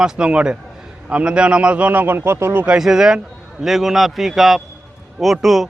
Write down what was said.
5 নং ওয়ার্ডের। আপনার দেখেন আমার জনগণ কত লোক আইছে যেন, লেগুনা, pick up, auto.